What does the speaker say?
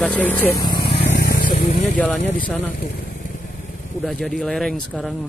CIC. Sebelumnya jalannya di sana tuh. Udah jadi lereng sekarang.